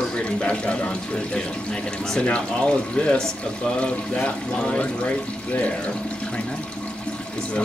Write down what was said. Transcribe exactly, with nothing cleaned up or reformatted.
Incorporating back out onto it again. Make any money. So now all of this above that line right there twenty-nine. is